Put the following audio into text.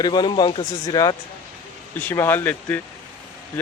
Garibanın Bankası Ziraat işimi halletti.